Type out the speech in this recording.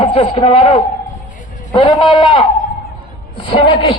చేసుకున్న వారు పెరుమల్ల శివకృష్ణ.